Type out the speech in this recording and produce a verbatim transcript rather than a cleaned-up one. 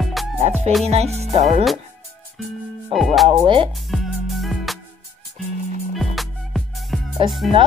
That's pretty nice start. A Rowlet. A Snub.